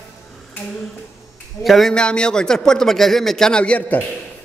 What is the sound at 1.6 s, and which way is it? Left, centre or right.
Speech, centre.